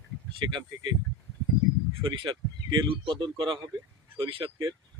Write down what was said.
সেখান থেকে সরিষার তেল উৎপাদন করা হবে। সরিষার তেল।